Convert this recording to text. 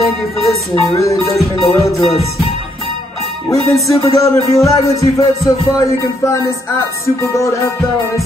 Thank you for listening. It really does mean the world to us. We've been Supergold, and if you like what you've heard so far, you can find us at SupergoldFL on.